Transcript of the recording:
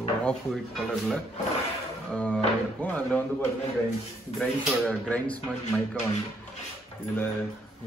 Of white கலரில் இருக்கும். அதில் வந்து பார்த்தீங்கன்னா கிரைன்ஸ் மாதிரி மைக்கா வந்து இதில்.